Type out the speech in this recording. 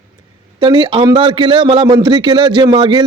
त्यांनी आमदार केलं, मला मंत्री केलं, जे मागेल.